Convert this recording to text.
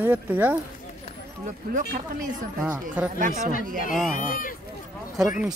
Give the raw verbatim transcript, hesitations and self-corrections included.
Yetdik a? Puli puli qirq ming so'm. Ha, qirq ming so'm. Ha, ha. Qirq ming.